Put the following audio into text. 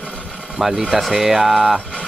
Maldita sea.